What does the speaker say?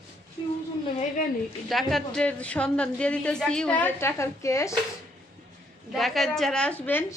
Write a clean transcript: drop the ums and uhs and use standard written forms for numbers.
ডাকাতের সন্ধান দিয়ে দিতেছি, ওই যে টাকার ক্যাশ। ডাকাত যারা আসবেন।